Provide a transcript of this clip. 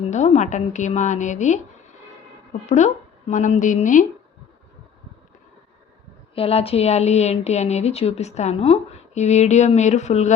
Mutton keema అనేది. ఇప్పుడు మనం దీన్ని ఎలా చేయాలి ఏంటి అనేది చూపిస్తాను. ఈ వీడియో మీరు ఫుల్గా.